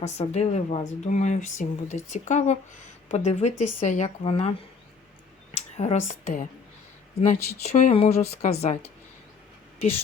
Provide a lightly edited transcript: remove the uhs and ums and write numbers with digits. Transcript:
Посадили вазу. Думаю, всім буде цікаво подивитися, як вона росте. Значить, що я можу сказати?